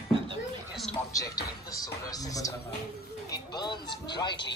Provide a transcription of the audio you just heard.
And the biggest object in the solar system. It burns brightly.